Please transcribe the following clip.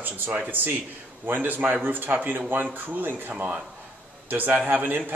So I could see, when does my rooftop unit 1 cooling come on? Does that have an impact?